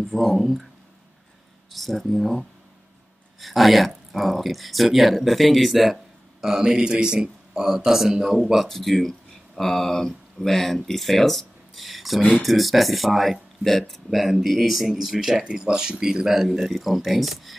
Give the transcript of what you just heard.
Wrong, just let me know. Yeah. Okay. So yeah, the thing is that maybe toAsync doesn't know what to do when it fails. So we need to specify that when the async is rejected, what should be the value that it contains.